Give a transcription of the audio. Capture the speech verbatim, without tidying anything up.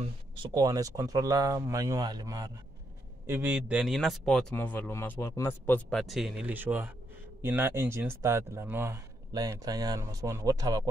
Swi kona, swi controla manual mara. Ivi then yi na sports movha lowu, ma swi vona ku na sports button hi lexiwa, yi na engine start laniwa la henhlanyana, ma swi vona, wo tlhava.